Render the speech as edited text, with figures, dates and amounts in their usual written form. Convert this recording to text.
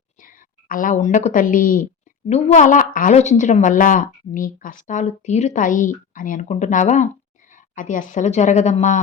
అలా ఉండకు తల్లి. నువ్వు అలా ఆలోచించడం వల్ల నీ కష్టాలు తీరుతాయి అని అనుకుంటున్నావా? అది అస్సలు జరగదమ్మా.